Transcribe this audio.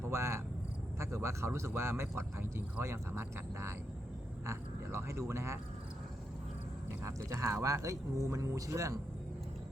เพราะว่าถ้าเกิดว่าเขารู้สึกว่าไม่ปลอดภัยจริงเขายังสามารถกัดได้ อ่ะเดี๋ยวลองให้ดูนะฮะ นะครับเดี๋ยวจะหาว่าเอ้ยงูมันงูเชื่อง